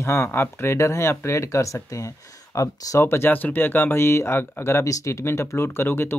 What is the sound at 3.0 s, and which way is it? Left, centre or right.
Speech, left.